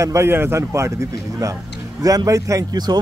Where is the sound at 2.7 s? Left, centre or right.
Right.